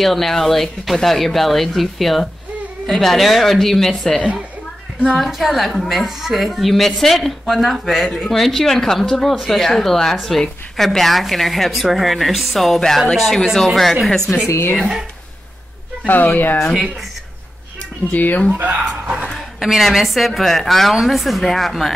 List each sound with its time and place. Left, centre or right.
0.0 s a woman's voice: centre
14.8 s speech: centre
16.1 s speech: left
18.1 s speech: left
18.6 s speech: right
19.3 s a woman's voice: centre